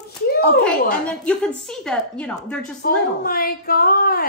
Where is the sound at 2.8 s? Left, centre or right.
Left.